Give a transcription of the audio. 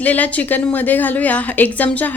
चिकनमध्ये घालूया 1 चमचा.